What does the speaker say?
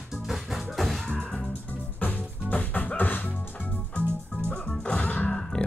Yeah,